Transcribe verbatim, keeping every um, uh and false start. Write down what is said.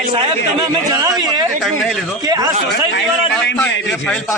સાહેબ, તમે અમે જણાવીએ ટાઈમ નહીં લીધો. કે આ સોસાયટી વાળા એ ફાઇલ.